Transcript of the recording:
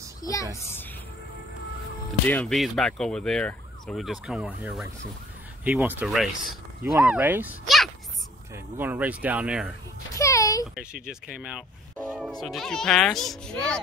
Yes. Okay. The DMV's back over there, so we just come over here racing. He wants to race. You want to race? Yes. Okay, we're going to race down there. Okay. Okay, she just came out. So did you pass? Yeah.